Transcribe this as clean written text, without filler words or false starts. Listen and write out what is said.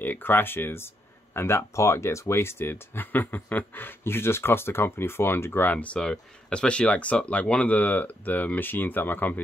It crashes and that part gets wasted. You just cost the company 400 grand. So especially like one of the machines that my company